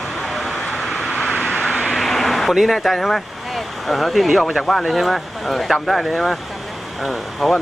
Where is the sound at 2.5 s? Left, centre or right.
Centre.